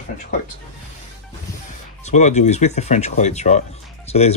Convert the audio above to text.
French cleats. So what I do is with the French cleats, right? So there's